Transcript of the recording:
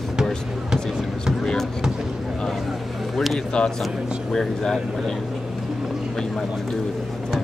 Worst season of his career. What are your thoughts on where he's at and what you might want to do with him?